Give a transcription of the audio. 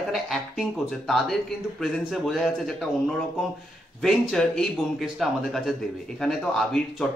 এখানে অ্যাক্টিং করছে তাদের কিন্তু প্রেজেন্সে বোঝা যাচ্ছে যে একটা অন্যরকম ভেঞ্চার এই ব্যোমকেশটা আমাদের কাছে দেবে। এখানে তো আবির।